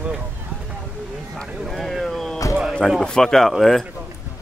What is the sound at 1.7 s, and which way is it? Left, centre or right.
Boat, centre.